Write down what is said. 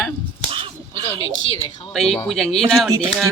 ไม่ต้องไปขี้อะไรเขา ตีกูอย่างนี้นะวันนี้นะ